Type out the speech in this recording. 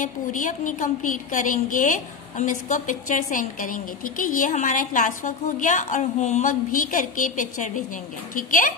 पूरी अपनी कंप्लीट करेंगे और मिस को पिक्चर सेंड करेंगे, ठीक है। ये हमारा क्लास वर्क हो गया और होमवर्क भी करके पिक्चर भेजेंगे, ठीक है।